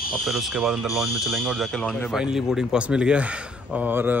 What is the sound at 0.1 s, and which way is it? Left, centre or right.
Speech, centre.